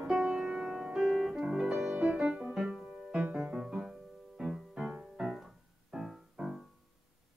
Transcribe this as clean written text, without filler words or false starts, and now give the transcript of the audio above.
(no speech)